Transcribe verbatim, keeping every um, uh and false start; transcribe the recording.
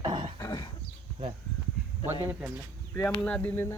લે બોલ પ્રેમના. પ્રેમના દિલના.